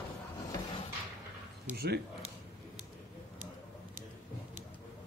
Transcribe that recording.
Così.